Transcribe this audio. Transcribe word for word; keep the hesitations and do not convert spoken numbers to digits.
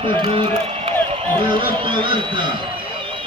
Por Roberto Abarca.